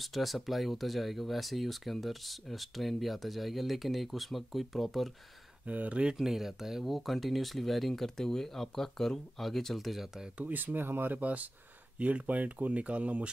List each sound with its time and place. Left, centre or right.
0.0 s speech: centre
5.7 s speech: right
6.1 s speech: centre
10.3 s speech: right